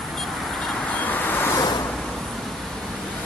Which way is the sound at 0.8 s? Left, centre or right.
Left.